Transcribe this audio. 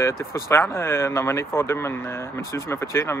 Det er frustrerende, når man ikke får det, man synes, man fortjener.